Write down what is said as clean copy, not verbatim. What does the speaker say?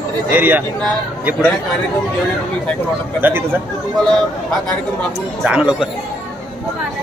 ए रिया, ये पुढं. कार्यक्रम जेव्हा तुम्ही सायकल वाटप जा तिथं जा. तर तुम्हाला हा कार्यक्रम राबवून जा ना लवकर.